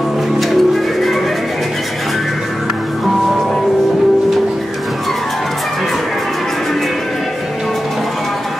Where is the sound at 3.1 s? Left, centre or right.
Centre.